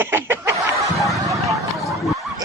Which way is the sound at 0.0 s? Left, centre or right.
Right.